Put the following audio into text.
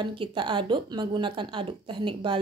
Kita aduk menggunakan aduk teknik balik.